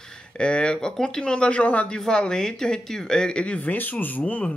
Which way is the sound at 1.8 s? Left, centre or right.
Centre.